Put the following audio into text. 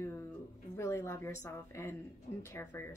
Really love yourself and care for yourself.